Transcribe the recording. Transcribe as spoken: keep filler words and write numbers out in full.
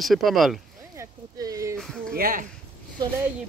C'est pas mal. Ouais, à côté, pour Yeah. soleil et.